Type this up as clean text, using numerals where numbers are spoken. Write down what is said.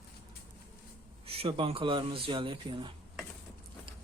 Şüşə bankalarımız gəlib yenə.